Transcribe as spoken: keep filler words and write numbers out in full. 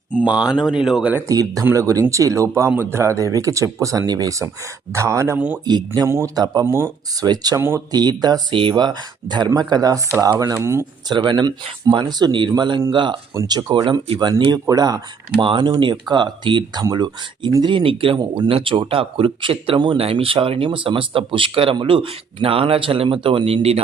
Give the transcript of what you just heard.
మానవునిలో గల తీర్థముల గురించి లోపాముద్రాదేవికి చెప్పు సన్నివేశం. దానము, యజ్ఞము, తపము, స్వచ్ఛము, తీర్థ సేవ, ధర్మకథ శ్రావణం శ్రవణం, మనసు నిర్మలంగా ఉంచుకోవడం, ఇవన్నీ కూడా మానవుని యొక్క తీర్థములు. ఇంద్రియ నిగ్రహము ఉన్న చోట కురుక్షేత్రము, నైమిషారణ్యము, సమస్త పుష్కరములు జ్ఞానజలముతో నిండిన.